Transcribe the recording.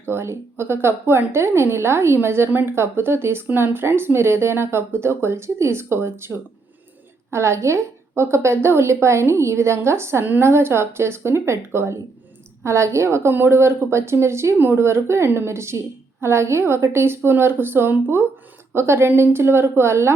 ఒక కప్పు అంటే నేను ఇలా ఈ మెజర్మెంట్ కప్పుతో తీసుకున్నాను ఫ్రెండ్స్. మీరు ఏదైనా కప్పుతో కొలిచి తీసుకోవచ్చు. అలాగే ఒక పెద్ద ఉల్లిపాయని ఈ విధంగా సన్నగా చాప్ చేసుకుని పెట్టుకోవాలి. అలాగే ఒక 3 వరకు పచ్చిమిర్చి, 3 వరకు ఎండుమిర్చి, అలాగే ఒక టీ స్పూన్ వరకు సోంపు, ఒక 2 ఇంచుల వరకు అల్లం.